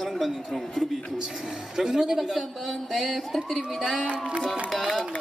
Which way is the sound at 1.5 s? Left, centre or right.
Centre.